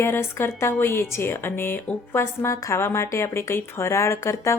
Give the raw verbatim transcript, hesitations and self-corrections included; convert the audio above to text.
અગિયારસ કરતા હોઈએ છીએ અને ઉપવાસમાં ખાવા માટે આપણે કંઈ ફરાળ કરતા.